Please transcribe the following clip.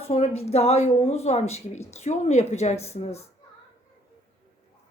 Sonra bir daha yolunuz varmış gibi iki yol mu yapacaksınız?